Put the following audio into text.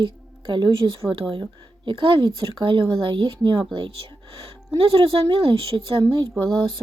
Калюжі з водою, яка віддзеркалювала їхні обличчя. Вони зрозуміли, що ця мить була.